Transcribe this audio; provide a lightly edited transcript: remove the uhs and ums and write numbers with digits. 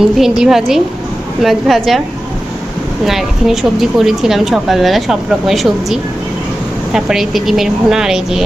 ভেন্ডি ভাজি, মাছ ভাজা, আর এখানে সবজি করেছিলাম সকালবেলা, সব রকমের সবজি। তারপরে এই যে ডিমের ভুনা, আর এই যে।